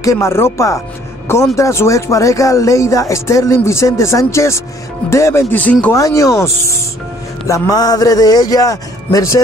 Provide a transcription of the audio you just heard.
Quemarropa contra su expareja Leida Sterling Vicente Sánchez, de 25 años. La madre de ella, Mercedes.